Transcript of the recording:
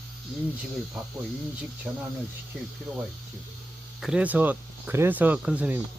인식을 바꿔 인식 전환을 시킬 필요가 있지. 그래서 큰 스님.